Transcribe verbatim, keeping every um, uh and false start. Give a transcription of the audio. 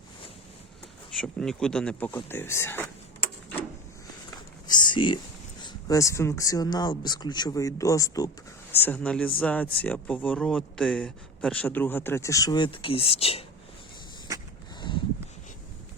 Щоб нікуди не покотився. Всі, весь функціонал, безключовий доступ, сигналізація, повороти, перша, друга, третя швидкість.